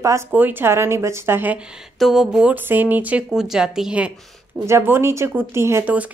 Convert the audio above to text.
पास कोई चारा नहीं बचता है, तो वो बोट से नीचे कूद जाती है। जब वो नीचे कूदती है तो उसके